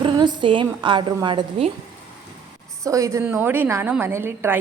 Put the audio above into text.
ಇಬ್ಬರೂ same order ಮಾಡಿದ್ವಿ. So ಇದನ್ನು ನೋಡಿ ನಾನು ಮನೇಲಿ ಟ್ರೈ.